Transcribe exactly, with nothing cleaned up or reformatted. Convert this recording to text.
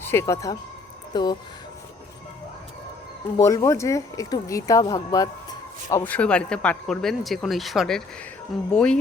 সে কথা। তো বলবো যে একটু গীতা ভাগবত অবশ্যই বাড়িতে পাঠ করবেন, যে কোনো ঈশ্বরের বই।